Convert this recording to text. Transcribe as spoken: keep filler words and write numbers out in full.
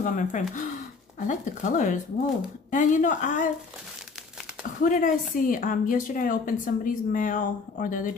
I'm in frame. I like the colors. Whoa. And you know, I, who did I see? Um, yesterday I opened somebody's mail, or the other